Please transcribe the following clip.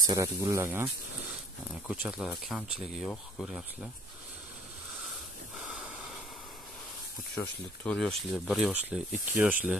Aksariyati gullagan. Ko'chatlarda kamchiligi yo'q, ko'ryapsizlar. 3 yoshli, 4 yoshli, 1 yoshli, 2 yoshli.